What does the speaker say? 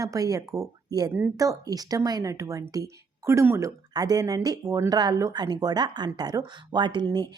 గణపయ్యకు ఎంతో ఇష్టమైనటువంటి కుడుములు, అదేనండి ఉండ్రాళ్ళు అని కూడా అంటారు. వాటిల్ని.